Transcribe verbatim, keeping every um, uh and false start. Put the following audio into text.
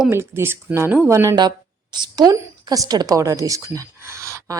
Milk తీసుకున్నాను, one and half spoon custard powder తీసుకున్నాను.